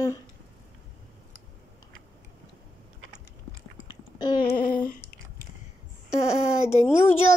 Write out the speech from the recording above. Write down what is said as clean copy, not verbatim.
The New Year.